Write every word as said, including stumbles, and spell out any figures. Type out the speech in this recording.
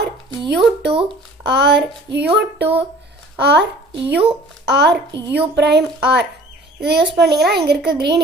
U two R U two R U R U prime R. இதை use பண்ணிங்கன்னா இங்கே இருக்க க்ரீன்.